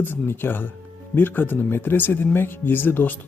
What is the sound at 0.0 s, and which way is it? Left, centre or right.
Speech, left.